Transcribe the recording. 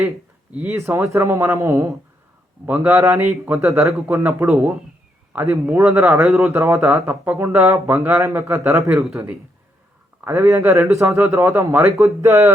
ఈ సంవత్సరము మనము బంగారాన్ని కొంత ధరకు కొన్నప్పుడు అది 365 రోజుల తర్వాత తప్పకుండా బంగారం యొక్క ధర పెరుగుతుంది. అదేవిధంగా 2 సంవత్సరాల తర్వాత మరికొద్ది.